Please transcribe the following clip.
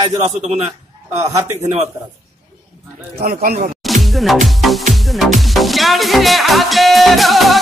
जर असो तमन हार्दिक धन्यवाद करा।